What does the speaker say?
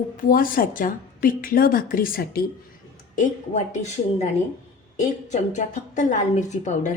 उपवासाच्या पिठलं भाकरीसाठी 1 वाटी शेंगदाणे, 1 चमचा फक्त लाल मिरची पावडर.